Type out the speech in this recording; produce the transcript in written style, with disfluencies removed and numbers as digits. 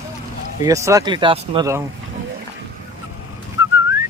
ఎస్రాక్లు వేస్తున్నారు.